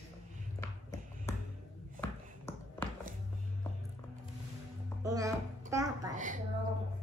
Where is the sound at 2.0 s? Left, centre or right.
Centre.